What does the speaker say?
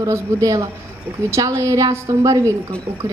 Розбудила, уквітчала і рястом барвінком укрила.